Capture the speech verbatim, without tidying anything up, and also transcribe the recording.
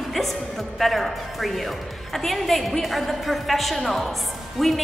This would look better for you. At the end of the day, we are the professionals. We make